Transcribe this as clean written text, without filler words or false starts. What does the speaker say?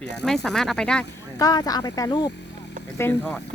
ไม่สามารถเอาไปได้ ก็จะเอาไปแปรรูป เป็นทอด